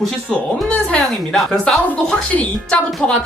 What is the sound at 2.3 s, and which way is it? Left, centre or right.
Speech, centre.